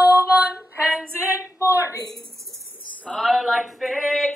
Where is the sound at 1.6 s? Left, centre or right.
Left.